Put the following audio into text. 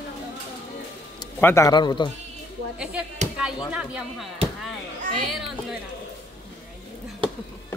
¿Cuántas agarraron vos? Es que gallina habíamos agarrado, pero no era gallina.